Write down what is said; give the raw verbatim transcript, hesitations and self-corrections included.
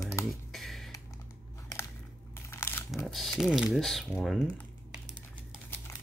Like, not seeing this one.